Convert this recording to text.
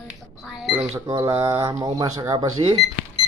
Sekolah. Pulang sekolah. Mau masak apa sih?